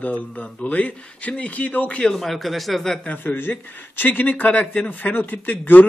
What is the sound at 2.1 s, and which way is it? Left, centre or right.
Speech, centre.